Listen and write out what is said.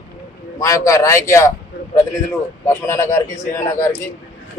మా యొక్క రాజకీయ ప్రతినిధులు లక్ష్మణన్న గారికి, సీనన్న గారికి.